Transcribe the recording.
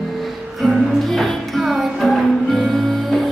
คนที่คอยตรงนี้